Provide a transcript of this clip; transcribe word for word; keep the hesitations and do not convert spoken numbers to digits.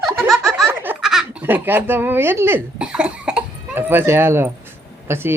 કાં તો મમ્મી એટલે જ. પછી હાલો પછી.